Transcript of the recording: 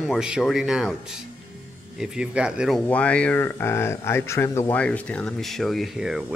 Or shorting out. If you've got little wire, I trim the wires down. Let me show you here.